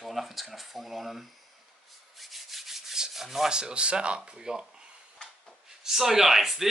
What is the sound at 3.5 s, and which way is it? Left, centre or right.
Speech, right.